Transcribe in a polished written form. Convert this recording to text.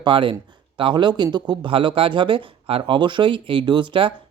পারেন, তাহলেও কিন্তু খুব ভালো কাজ হবে। আর অবশ্যই এই ডোজটা